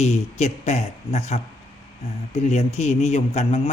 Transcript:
478 นะครับ เป็นเหรียญที่นิยมกันมากๆ